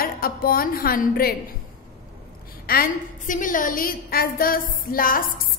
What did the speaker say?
Upon 100. And similarly, as the last